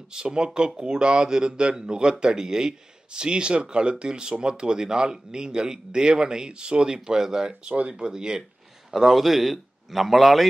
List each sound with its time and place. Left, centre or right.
0.1 s speech: right
8.9 s speech: centre